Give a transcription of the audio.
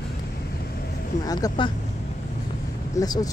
Maaga pa. Alas 8.